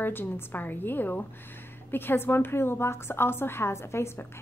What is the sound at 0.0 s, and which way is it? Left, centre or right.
A woman's voice, left.